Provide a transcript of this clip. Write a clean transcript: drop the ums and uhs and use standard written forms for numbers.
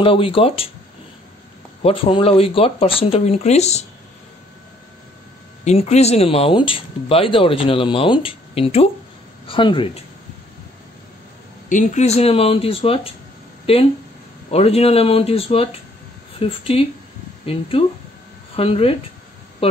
We got? What formula we got? Percent of increase? Increase in amount by the original amount into 100. Increase in amount is what? 10. Original amount is what? 50 into 100.